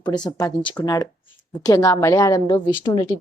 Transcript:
సంపాదించుకున్నాడు. ముఖ్యంగా మలయాళంలో విష్ణు.